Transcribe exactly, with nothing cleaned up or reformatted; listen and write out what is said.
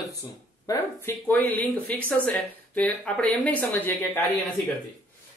શું, બરાબર? કોઈ લિંક ફિક્સ હશે તો આપણે એમ નહીં સમજીએ કે કાર્ય નથી કરતી.